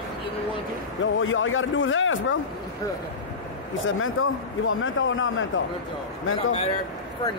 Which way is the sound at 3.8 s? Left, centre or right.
Left.